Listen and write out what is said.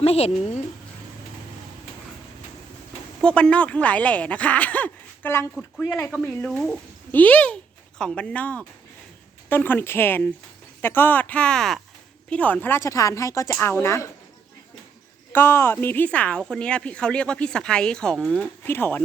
ไม่เห็น พวกบ้านนอกทั้งหลายแหล่นะคะ กำลังขุดคุยอะไรก็ไม่รู้อีของบ้านนอก ต้นคอนแคน แต่ก็ถ้าพี่ถอนพระราชทานให้ก็จะเอานะ ก็มีพี่สาวคนนี้นะพี่เขาเรียกว่าพี่สะใภ้ของพี่ถอน